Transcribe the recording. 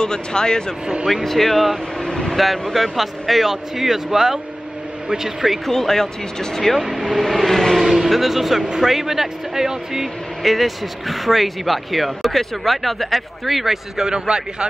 All the tires and front wings here. Then we're going past ART as well, which is pretty cool. ART is just here. Then there's also Prema next to ART. This is crazy back here. Okay, so right now the F3 race is going on right behind.